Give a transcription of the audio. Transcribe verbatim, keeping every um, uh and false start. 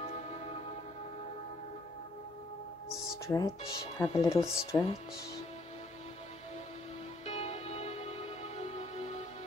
Stretch, have a little stretch.